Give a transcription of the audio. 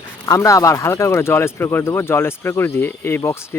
আমরা আবার হালকা করে জল স্প্রে করে দেবো। জল স্প্রে করে দিয়ে এই বক্সটি।